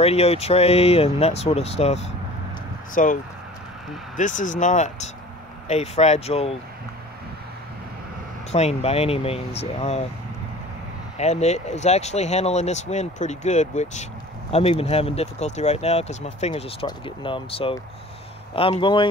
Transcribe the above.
RadioTray and that sort of stuff. So this is not a fragile plane by any means. And it is actually handling this wind pretty good, which I'm even having difficulty right now because my fingers are starting to get numb. So I'm going